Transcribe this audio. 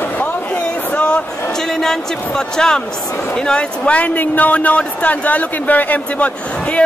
Okay, so chilling and chips for champs. You know, it's winding now. Now the stands are looking very empty, but here.